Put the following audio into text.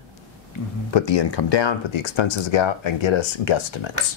Put the income down, put the expenses out, and get us guesstimates.